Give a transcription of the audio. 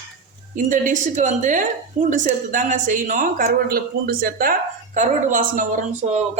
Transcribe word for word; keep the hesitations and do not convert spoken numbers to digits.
இந்த டிஷ்ஷுக்கு வந்து பூண்டு சேர்த்து தாங்க செய்யணும். கருவாட்டில் பூண்டு சேர்த்தா கருவாடு வாசனை வரும்னு சொ.